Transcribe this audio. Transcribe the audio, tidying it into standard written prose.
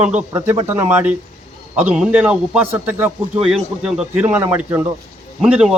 ಪ್ರತಿಭಟನೆ ಮಾಡಿ ಅದು ಮುಂದೆ ನಾವು ಉಪವಾಸ ಸತ್ಯಾಗ್ರಹ ಕೊಡ್ತೀವೋ ಏನು ಕೊಡ್ತೀವೋ ಅಂತ ತೀರ್ಮಾನ ಮಾಡಿಕೊಂಡು ಮುಂದಿನ.